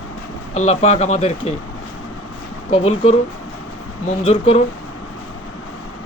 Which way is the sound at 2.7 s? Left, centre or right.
Left.